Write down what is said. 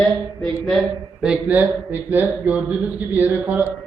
Bekle, bekle, bekle. Gördüğünüz gibi yere.